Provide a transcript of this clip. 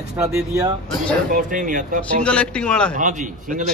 Extra दे दिया। अच्छा। Power steering नहीं आता। सिंगल एक्टिंग वाला है। हाँ जी, सिंगल।